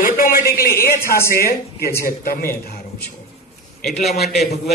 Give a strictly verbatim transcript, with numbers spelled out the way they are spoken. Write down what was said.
Automatically એ થશે કે જે તમે ધારો છો. એટલા માટે ભગવત.